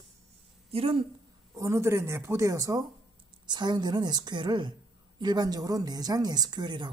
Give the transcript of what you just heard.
이런 언어들에 내포되어서 사용되는 SQL을 일반적으로 내장 SQL이라고.